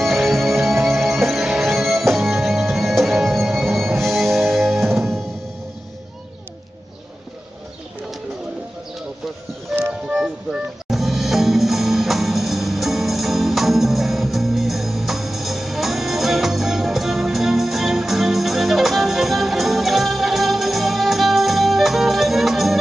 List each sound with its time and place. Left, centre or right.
0.0 s music: centre
9.7 s music: centre